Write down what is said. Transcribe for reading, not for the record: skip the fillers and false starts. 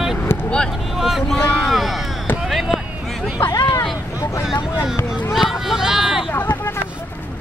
Cepatlah. Kau paling lama kan.